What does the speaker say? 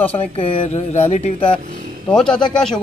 اساں ایک ریلیٹیو تے۔ تو چاچا کیا شغل؟